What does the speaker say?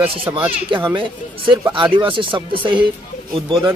समाज की कि हमें सिर्फ आदिवासी शब्द से ही उद्बोधन।